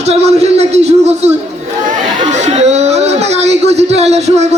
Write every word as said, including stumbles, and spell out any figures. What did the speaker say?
মানুষের না কি শুরু করছিস? আমি আপনাকে আগেই কইছি ট্রায়ালের সময়।